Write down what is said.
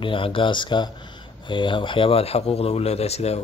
Dhinaca gaaska, waxyaabahaad xaquuqda u leedahay sida.